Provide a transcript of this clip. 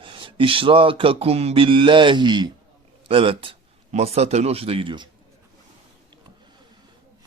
İşrakakum billahi. Evet. Mastar tevli o şekilde gidiyor.